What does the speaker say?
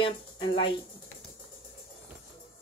And light.